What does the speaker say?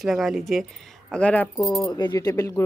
लगा लीजिए। अगर आपको वेजिटेबल।